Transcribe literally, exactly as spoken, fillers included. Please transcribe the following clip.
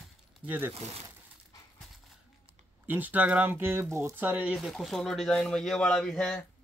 ये देखो इंस्टाग्राम के बहुत सारे, ये देखो सोलो डिजाइन में ये वाला भी है।